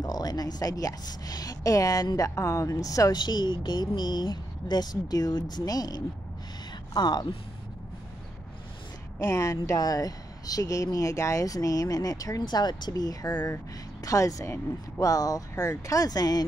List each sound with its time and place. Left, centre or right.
0.0 s speech: left
6.9 s speech: left
9.2 s speech: left